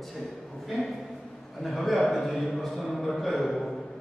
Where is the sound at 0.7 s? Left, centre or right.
Centre.